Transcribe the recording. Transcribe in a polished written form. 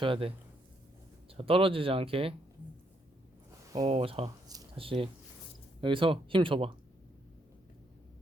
줘야 돼. 자, 떨어지지 않게. 자, 다시 여기서 힘 줘봐.